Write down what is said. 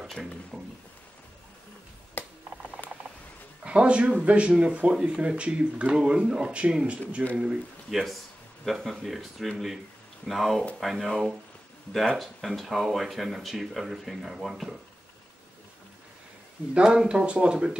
Changing for me. Has your vision of what you can achieve grown or changed during the week? Yes, definitely, extremely. Now I know that and how I can achieve everything I want to. Dan talks a lot about